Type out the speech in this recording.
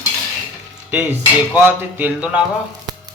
તે શેકો તે તેલ તો નાખો.